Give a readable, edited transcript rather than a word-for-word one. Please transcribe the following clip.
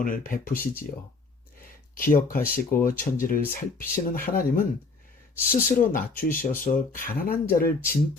베푸시지요. 기억하시고 천지를 살피시는 하나님은 스스로 낮추셔서 가난한 자를